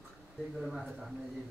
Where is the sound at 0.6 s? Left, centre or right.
Centre.